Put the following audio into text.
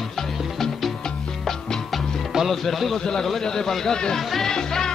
Para los verdugos de la colonia de Balgate.